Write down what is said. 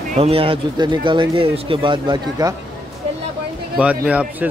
हम यहाँ जूते निकालेंगे, उसके बाद बाकी का बाद में आपसे।